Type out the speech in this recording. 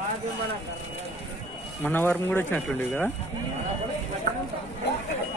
మొన్న వారం కూడా వచ్చినట్లుండేవి కదా.